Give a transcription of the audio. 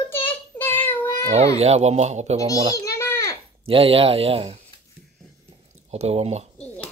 Oh yeah, one more. Open one more. Yeah. Open one more.